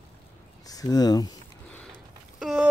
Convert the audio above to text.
So.